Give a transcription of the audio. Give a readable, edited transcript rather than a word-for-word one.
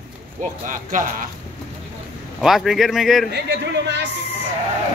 Wah, gagah. Awas, minggir, minggir. Minggir dulu, Mas.